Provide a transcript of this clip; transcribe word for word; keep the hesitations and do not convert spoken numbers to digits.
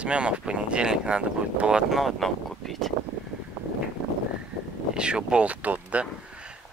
Возьмем, а в понедельник надо будет полотно одно купить. Еще болт тот, да?